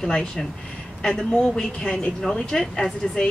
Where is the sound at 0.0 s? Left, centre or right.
Centre.